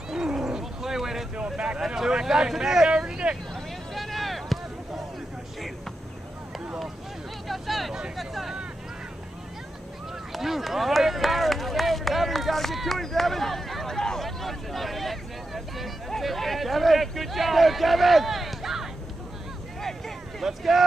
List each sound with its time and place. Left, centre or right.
0.1 s roaring cats: centre
1.3 s speech: right
2.0 s speech: centre
3.5 s a sound: centre
7.4 s speech: centre
10.3 s speech: centre
14.2 s vehicle: centre
16.1 s speech: centre
19.8 s a sound: centre
20.4 s speech: centre